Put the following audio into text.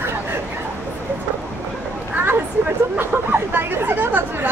아, 씨발, 존나. 나 이거 찍어다 주라.